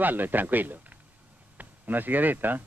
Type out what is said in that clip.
Cavallo è tranquillo. Una sigaretta?